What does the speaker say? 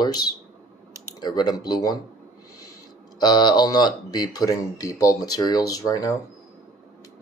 A red and blue one. I'll not be putting the bulb materials right now.